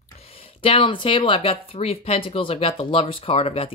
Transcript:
Down on the table, I've got the Three of Pentacles, I've got the Lover's card, I've got the